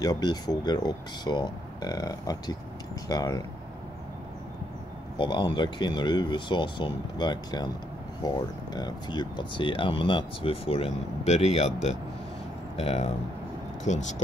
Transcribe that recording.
Jag bifogar också artiklar av andra kvinnor i USA som verkligen har fördjupat sig i ämnet så vi får en bred kunskap.